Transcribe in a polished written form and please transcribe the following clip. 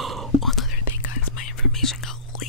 One other thing, guys, my information got leaked.